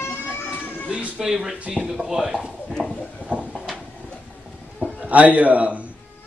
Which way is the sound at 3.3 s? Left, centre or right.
Left.